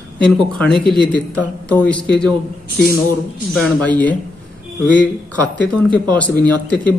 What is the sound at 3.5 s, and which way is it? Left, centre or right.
A man's voice, centre.